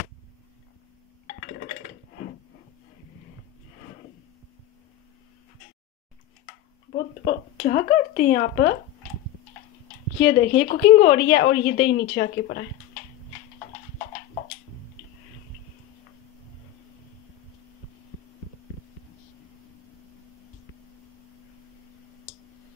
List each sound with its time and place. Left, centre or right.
6.9 s speech: left
10.2 s a woman's voice: left